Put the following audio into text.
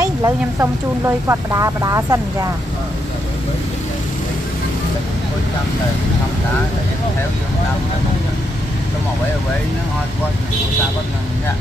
ឥឡូវខ្ញុំសូមជូនលុយគាត់បដាបដាសិនចា ធ្វើចាំតែធម្មតាតែយើងថែវយើងដើមទៅមកសូមអ្វីអ្វីហ្នឹងឲ្យគាត់និងគ្រួសារគាត់និងអ្នក។